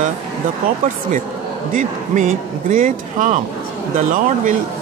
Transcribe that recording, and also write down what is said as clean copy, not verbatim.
The coppersmith did me great harm. The Lord will